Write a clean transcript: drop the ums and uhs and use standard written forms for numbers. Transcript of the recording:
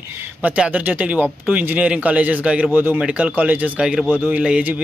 ಮತ್ತು ಅದ್ರ ಜೊತೆಗೆ ನೀವು up to engineering ಕಾಲೇಜಸ್ಗಾಗಿರ್ಬೋದು, medical ಕಾಲೇಜಸ್ಗಾಗಿರ್ಬೋದು, ಇಲ್ಲ AGB.